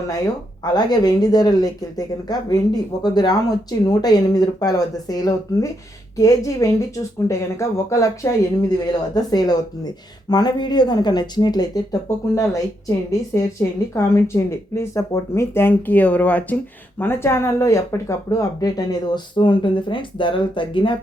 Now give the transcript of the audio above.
ఉన్నాయో. అలాగే వెండి ధరలు లెక్కిళ్తే కనుక వెండి 1 గ్రామ్ వచ్చి 108 రూపాయల వద్ద సేల్ అవుతుంది. కేజీ వెండి చూసుకుంటే కనుక 1,08,000 వద్ద సేల్ అవుతుంది. మన వీడియో కనుక నచ్చినట్లయితే తప్పకుండా లైక్ చేయండి, షేర్ చేయండి, కామెంట్ చేయండి. Please support me. Thank you for watching. మన ఛానల్లో ఎప్పటికప్పుడు అప్డేట్ అనేది వస్తూ ఉంటుంది ఫ్రెండ్స్. ధరలు తగ్గినా.